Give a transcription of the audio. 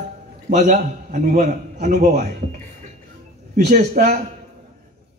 माझा अनुभव आहे. विशेषतः.